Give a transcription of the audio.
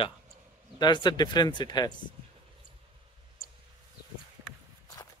That's the difference it has.